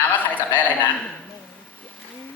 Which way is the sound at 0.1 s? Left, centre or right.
Left.